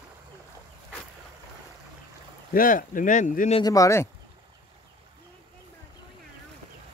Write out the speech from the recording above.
Yeah, đừng lên, đi lên trên bờ đây.